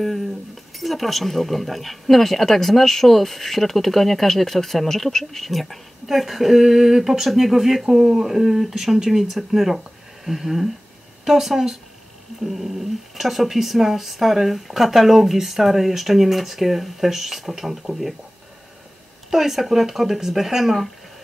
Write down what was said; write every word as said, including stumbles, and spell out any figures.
Zapraszam do oglądania. No właśnie, a tak z marszu w środku tygodnia każdy, kto chce, może tu przyjść? Nie. Tak, y, poprzedniego wieku, y, tysiąc dziewięćsetny rok. Mhm. To są czasopisma stare, katalogi stare, jeszcze niemieckie, też z początku wieku. To jest akurat kodeks Behema.